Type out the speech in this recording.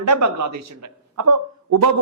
ബംഗ്ലാദേശ് ഉണ്ട്. അപ്പോൾ